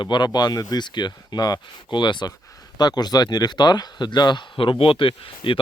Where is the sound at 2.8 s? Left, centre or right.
Left.